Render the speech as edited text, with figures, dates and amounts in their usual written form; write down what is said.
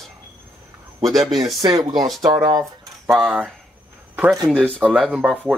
With that being said, we're going to start off by prepping this 11 by 14.